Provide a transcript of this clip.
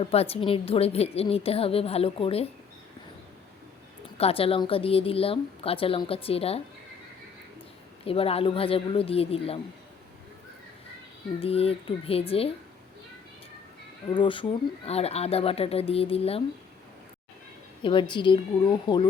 5 minute ধরে ভেজে নিতে হবে ভালো করে। কাঁচা লঙ্কা দিয়ে দিলাম, কাঁচা লঙ্কা চেরা। এবার আলু ভাজাগুলো দিয়ে দিলাম। দিয়ে একটু ভেজে রসুন আর আদা বাটাটা দিয়ে দিলাম। এবার জিরের গুঁড়ো, হলুদ।